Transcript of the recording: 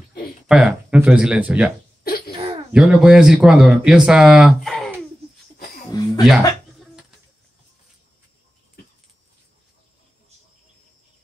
Vaya, minuto de silencio, ya. Yo les voy a decir cuando empieza. Ya.